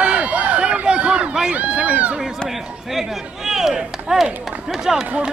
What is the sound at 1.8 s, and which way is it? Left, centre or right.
Run, right.